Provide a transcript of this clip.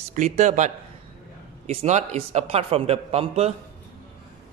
Splitter, but it's not, it's apart from the bumper.